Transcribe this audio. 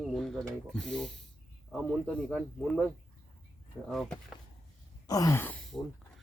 หมุนตัวไหนก็อยู่ เอาหมุนตัวนี้ก่อนหมุนเบิ่ง เอา หมุน